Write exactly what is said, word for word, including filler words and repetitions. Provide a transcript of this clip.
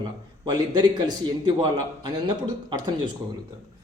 వాళ్ళిద్దరికి కలిసి ఎంత ఇవ్వాలా అని అన్నప్పుడు అర్థం చేసుకోగలుగుతాడు.